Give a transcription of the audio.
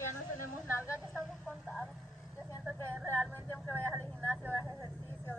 Ya no tenemos nalgas, ya estamos contados. Yo siento que realmente aunque vayas al gimnasio, hagas ejercicio,